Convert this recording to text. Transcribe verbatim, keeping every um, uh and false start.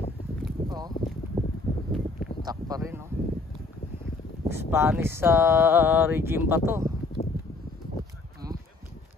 Oh. Intact pa rin, oh. Spanish sa uh, regime pa to. Hmm.